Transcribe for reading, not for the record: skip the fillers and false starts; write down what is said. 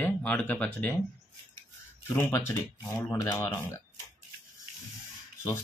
మామిడికాయ పచ్చడి, తురుము పచ్చడి మామూలుగా ఉండదు వ్యవహారంగా.